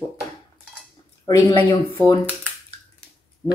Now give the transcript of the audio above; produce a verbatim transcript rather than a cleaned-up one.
Ring lang yung phone.